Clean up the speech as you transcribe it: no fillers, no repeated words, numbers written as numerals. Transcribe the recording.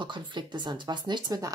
Konflikte sind, was nichts mit einer